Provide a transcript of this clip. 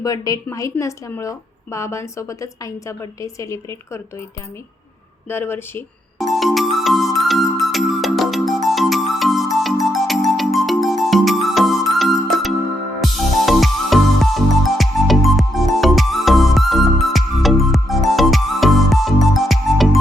Birthday date माहीत नसल्यामुळं बाबांसोबतच आईंचा birthday celebrate करतो इथे आम्ही दरवर्षी.